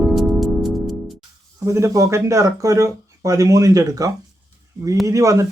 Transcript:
അപ്പോൾ ഇതിന്റെ പോക്കറ്റിന്റെ ഇറക്കം ഒരു 13 ഇഞ്ച് എടുക്കാം. വീതി വന്നിട്ട്